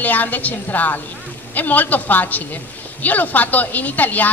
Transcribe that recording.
Le Ande centrali. È molto facile. Io l'ho fatto in italiano.